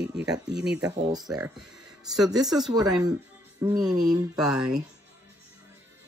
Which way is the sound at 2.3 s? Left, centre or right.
Centre.